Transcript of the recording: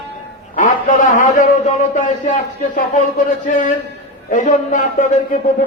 আপনারা হাজারো জনতা এসে আজকে সফল করেছেন, এই জন্য আপনাদেরকে প্রথমে।